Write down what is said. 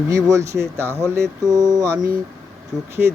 রুগী বলছে, তাহলে তো আমি চোখে।